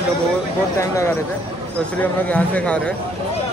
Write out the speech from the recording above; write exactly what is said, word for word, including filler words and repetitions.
तो बहुत बहुत टाइम लगा रहे थे, तो इसलिए हम लोग यहाँ से खा रहे हैं।